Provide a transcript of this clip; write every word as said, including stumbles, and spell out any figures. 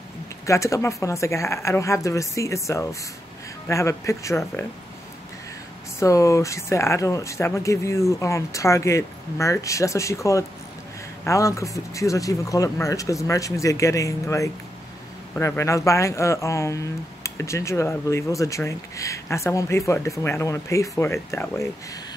I took up my phone. I was like, I, ha- I don't have the receipt itself, but I have a picture of it. So she said, I don't, she said, I'm gonna give you um Target merch. That's what she called it. I don't confused what she even call it merch, because merch means you're getting like whatever. And I was buying a um a ginger ale, I believe. It was a drink. And I said, I want to pay for it a different way. I don't want to pay for it that way.